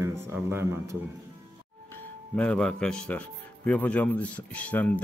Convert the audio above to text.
Allah'a emanet olun. Merhaba arkadaşlar. Bu yapacağımız işlemde